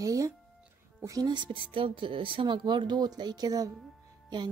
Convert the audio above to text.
هي. وفي ناس بتصطاد سمك برضو وتلاقيه كده يعني.